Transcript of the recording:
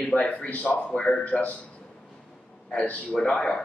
By free software, just as you and I are.